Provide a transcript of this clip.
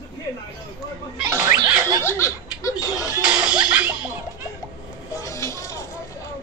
骗来的。